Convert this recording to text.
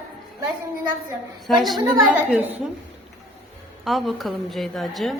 Ben şimdi ne yapacağım? Ben de bunu Sen şimdi ne ver bakayım. yapıyorsun? Al bakalım Ceyda'cığım.